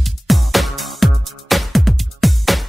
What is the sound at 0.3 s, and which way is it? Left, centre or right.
Music, centre.